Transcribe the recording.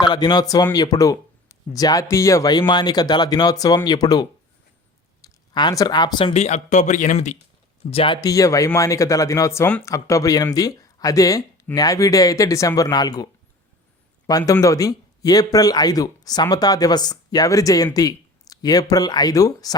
దళ దినోత్సవం ఎప్పుడు? జాతీయ వైమానిక దళ దినోత్సవం ఎప్పుడు? Answer option D October 8. జాతీయ వైమానిక దళ దినోత్సవం అక్టోబర్ 8. అదే నేవీ డే అయితే డిసెంబర్ 4. 19వది, ఏప్రిల్ 5 సమతా దివస్ ఎవరి జయంతి? ఏప్రిల్ 5.